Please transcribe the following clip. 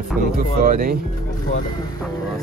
Ficou muito foda, hein? Foda.